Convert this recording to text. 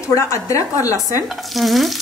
थोड़ा अदरक और लहसुन।